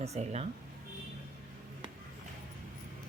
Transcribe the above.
செய்யலாம்.